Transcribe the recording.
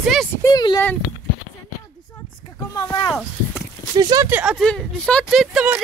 Ses himlen! Sen du sa att du ska komma med oss. Du sa att du inte var.